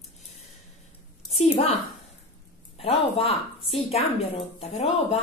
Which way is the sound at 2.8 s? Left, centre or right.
Left.